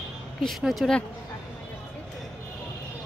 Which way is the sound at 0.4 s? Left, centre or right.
Centre.